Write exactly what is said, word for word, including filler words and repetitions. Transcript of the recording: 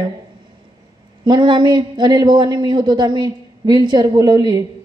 म्हणून आम्ही अनिल भाऊ आणि मी होतो, तर आम्ही व्हीलचेअर बोलवली.